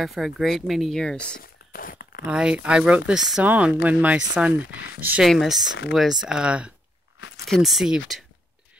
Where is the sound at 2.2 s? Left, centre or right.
Right.